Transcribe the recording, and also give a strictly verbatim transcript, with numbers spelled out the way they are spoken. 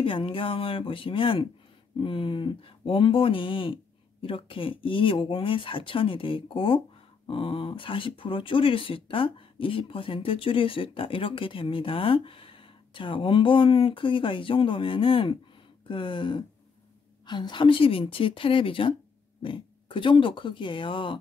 변경을 보시면 음, 원본이 이렇게 이백오십에 사천이 돼 있고 어, 사십 퍼센트 줄일 수 있다, 이십 퍼센트 줄일 수 있다, 이렇게 됩니다. 자, 원본 크기가 이 정도면은 그 한 삼십 인치 텔레비전? 네, 그 정도 크기예요.